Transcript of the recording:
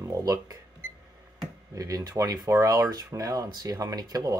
We'll look maybe in 24 hours from now and see how many kilowatts.